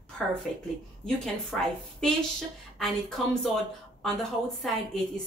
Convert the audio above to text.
perfectly. You can fry fish and it comes out on the outside, it is